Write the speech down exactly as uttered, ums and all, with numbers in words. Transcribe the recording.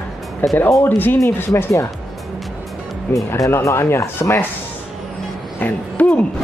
Kita cari, oh di sini smashnya. Nih ada nok-nokannya, smash and boom.